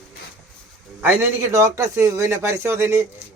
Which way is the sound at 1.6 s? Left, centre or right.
Right.